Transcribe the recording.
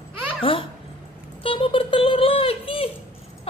Hah? Kamu bertelur lagi?